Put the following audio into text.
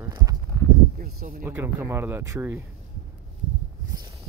There's so many. Look at them come out of that tree.